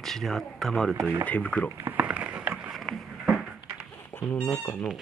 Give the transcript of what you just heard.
で温まるという手袋。この中の。